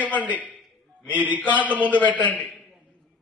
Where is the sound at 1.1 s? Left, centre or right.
Right.